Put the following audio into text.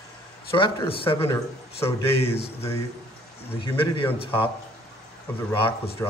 So after 7 or so days, the humidity on top of the rock was dropping.